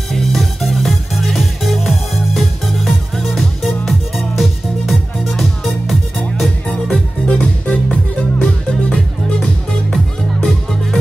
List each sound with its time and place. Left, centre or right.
0.1 s music: centre
6.7 s music: centre